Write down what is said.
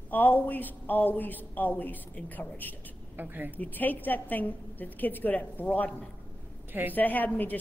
Always, always, always encouraged it. Okay. You take that thing that the kid's good at, broaden it. Okay. Instead of having me just